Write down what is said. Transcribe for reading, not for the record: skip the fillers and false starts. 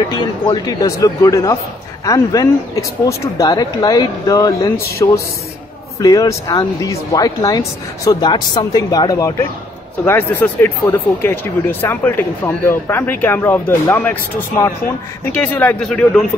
And quality does look good enough, and when exposed to direct light, the lens shows flares and these white lines, so that's something bad about it. So guys, this was it for the 4K HD video sample taken from the primary camera of the Lumix 2 smartphone. In case you like this video, don't forget